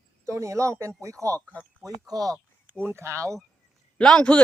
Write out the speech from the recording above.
ตัวนี้ร่องเป็นปุ๋ยคอกครับ ปุ๋ยคอกปูนขาว ร่องพื้น